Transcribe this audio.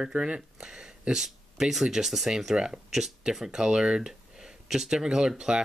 In it. It's basically just the same throughout, just different colored plastic.